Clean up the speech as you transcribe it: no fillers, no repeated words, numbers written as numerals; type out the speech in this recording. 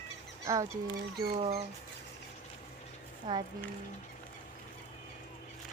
આવતી જુઓ આદમી.